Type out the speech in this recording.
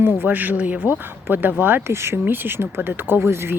Важливо подавати щомісячну податкову звітність.